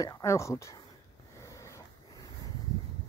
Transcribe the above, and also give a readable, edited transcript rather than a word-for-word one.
Ja, heel goed.